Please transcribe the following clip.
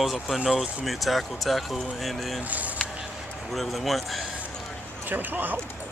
I play nose, put me a tackle, tackle, and then whatever they want. Cameron, how